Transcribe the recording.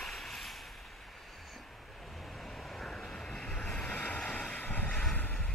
(no speech)